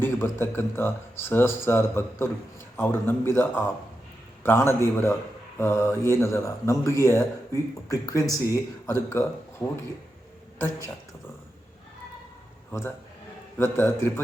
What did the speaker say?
ಗುಡಿಗೆ ಬರ್ತಕ್ಕಂಥ ಸಹಸ್ರಾರು ಭಕ್ತರು ಅವರು ನಂಬಿದ ಆ ಪ್ರಾಣದೇವರ ಏನದಲ್ಲ ನಂಬಿಕೆಯ ಫ್ರೀಕ್ವೆನ್ಸಿ ಅದಕ್ಕೆ ಹೋಗಿ ಟಚ್ ಆಗ್ತದೆ. ಹೌದಾ? ಇವತ್ತು ತಿರುಪತಿ.